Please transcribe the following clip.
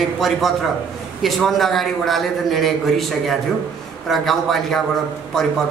परिपत्र यसभन्दा अगाडि वडाले त निर्णय गरिसकेका थियो र गाउँपालिकाबाट परिपत्र।